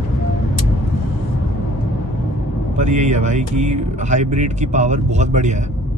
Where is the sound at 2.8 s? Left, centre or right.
Centre.